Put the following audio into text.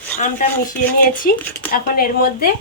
আমটা মিশিয়ে নিয়েছি। এখন এর মধ্যে